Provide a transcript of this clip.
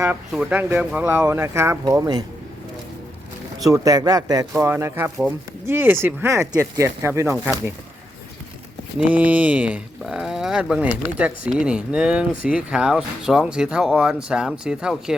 ครับสูตรดั้งเดิมของเรานะครับผมนี่ สูตรแตกรากแตกกอนะครับผม2577ครับพี่น้องครับนี่ นี่บาดบางนี่มีจักสีนี่หนึ่งสีขาวสองสีเทาอ่อนสามสีเทาเข้ม